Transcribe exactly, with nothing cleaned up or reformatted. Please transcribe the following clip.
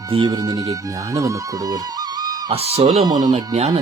ದೇವರು ನಿನಗೆ ಜ್ಞಾನವನ್ನು ಕೊಡುವರು. ಆ ಸೊಲೊಮೋನನ ಜ್ಞಾನ.